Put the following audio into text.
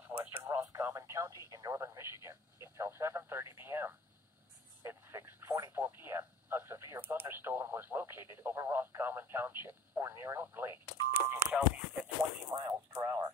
Western Roscommon County in northern Michigan until 7:30 p.m. At 6:44 p.m., a severe thunderstorm was located over Roscommon Township, or near Elk Lake, moving southeast at 20 miles per hour.